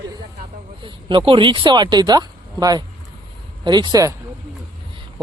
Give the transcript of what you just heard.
नको, रिक्स आहे वाटतं इथं बाय, रिक्स आहे.